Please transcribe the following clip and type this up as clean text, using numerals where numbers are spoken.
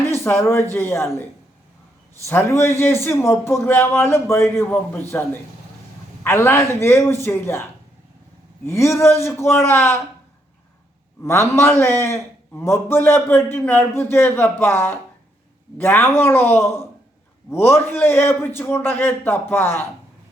Survey చేయాలి. Survey చేసి ముప్పు గ్రామాలు బయటికి పంపించాలి. అలాంటిది ఏమి చేయలే. ఈరోజు కూడా మమ్మల్ని మబ్బులో పెట్టి నడిపితే తప్ప, గ్రామంలో ఓట్లు వేయించుకుంటే తప్ప.